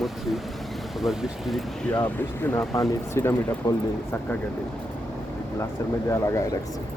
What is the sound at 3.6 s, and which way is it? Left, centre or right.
Speech, left.